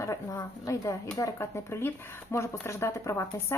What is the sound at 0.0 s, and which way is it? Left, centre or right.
A woman's voice, left.